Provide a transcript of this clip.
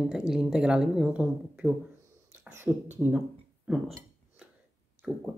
L'integrale mi è venuto un po' più asciuttino, non lo so. Comunque.